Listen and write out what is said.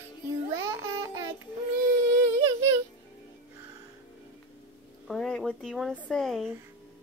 You like me. All right, what do you want to say?